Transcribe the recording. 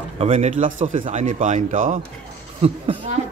Aber wenn nicht, lass doch das eine Bein da.